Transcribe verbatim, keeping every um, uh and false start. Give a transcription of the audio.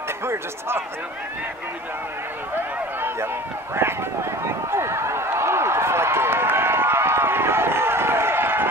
We were just talking. Yep. It'll be down in another half hour. Yep. Rack. Ooh, ooh, deflected.